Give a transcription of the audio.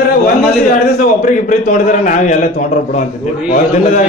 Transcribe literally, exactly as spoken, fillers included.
ಒಂದ್ ದಿವಸ ಎರಡು ದಿವಸ ಒಬ್ರಿಗೆ ಇಬ್ರಿಗೆ ತೊಗೊಂಡಿದ್ರೆ ನಾವು ಎಲ್ಲ ತೊಗೊಂಡ್ರ ಬಿಡು ಅಂತಿದ್ವಿ. ಒಂದ್ ದಿನದಾಗ.